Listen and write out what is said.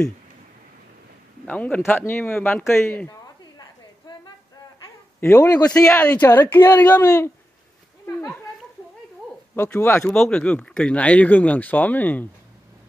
Đóng cẩn thận như mà bán cây. Hiếu đi có xe thì chở ra kia đi gớm đi. Bốc chú vào chú bốc được cây này gươm hàng xóm này.